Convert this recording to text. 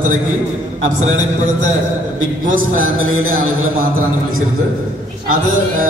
അപ്സരയ്ക്ക് അപ്സരയുടെ ഇപ്പോഴത്തെ big boss ഫാമിലിയിലെ ആളുകളെ മാത്രമാണ് വിളിച്ചിരുന്നത്. അത്.